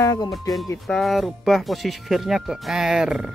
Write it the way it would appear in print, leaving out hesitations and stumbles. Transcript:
Kemudian kita rubah posisi gearnya ke R.